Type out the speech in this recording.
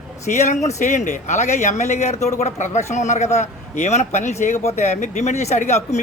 చేయాలనుకుంటే చేయండి. అలాగే ఎమ్మెల్యే గారితో కూడా ప్రతిపక్షంలో ఉన్నారు కదా, ఏమైనా పనులు చేయకపోతే మీరు డిమాండ్ చేసి అడిగే హక్కు.